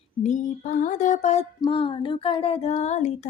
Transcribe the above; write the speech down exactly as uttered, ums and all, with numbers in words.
నీ పాద పద్మాలు కడగాలి.